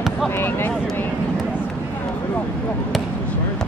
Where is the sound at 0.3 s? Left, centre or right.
Left.